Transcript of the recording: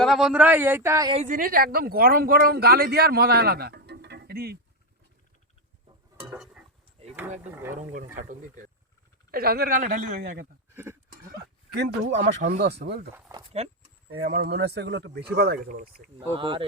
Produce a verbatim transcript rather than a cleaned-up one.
দাদা বন্ধুরা, এইটা এই জিনিস একদম গরম গরম গালে দেওয়ার মজা আলাদা। এটি এইগুলো একদম গরম গরম ফাটন দিতে এই সাঁঝের গালে ঢালি হয়ে যায় কথা। কিন্তু আমার সন্দেহ হচ্ছে বলতো। কেন? এই আমার মনে হচ্ছে এগুলো একটু বেশি বাজা গেছে মনে হচ্ছে। না রে।